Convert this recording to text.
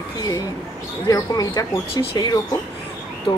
কি, এই যেরকম এইটা করছি সেই রকম। তো।